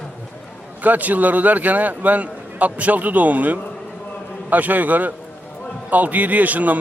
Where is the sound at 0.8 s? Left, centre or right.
Right.